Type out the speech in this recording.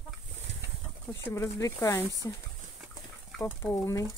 В общем, развлекаемся по полной.